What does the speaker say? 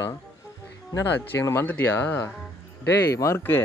என்னடா ஆச்சு, எங்களை மறந்துட்டியா? டேய் மார்க்கு.